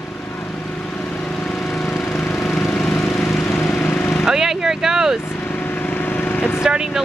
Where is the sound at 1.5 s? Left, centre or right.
Centre.